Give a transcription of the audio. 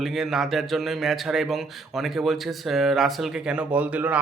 বোলিংয়ে না দেওয়ার জন্যই ম্যাচ হারে এবং অনেকে বলছে রাসেলকে কেন বল দিল না।